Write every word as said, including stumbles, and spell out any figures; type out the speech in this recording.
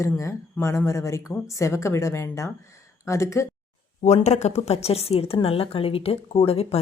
மணம் வர வரைக்கும் செவக்க விட வேண்டாம். அதுக்கு ஒன்றரை கப்பு பச்சரிசி எடுத்து நல்லா கழுவிட்டு கூடவே.